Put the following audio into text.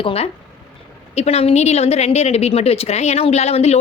இப்போ நான் நீடியில் வந்து ரெண்டே ரெண்டு பீட் மட்டும் வச்சுக்கிறேன். ஏன்னா உங்களால் வந்து.